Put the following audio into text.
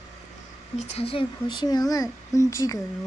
이 자세히 보시면은 움직여요.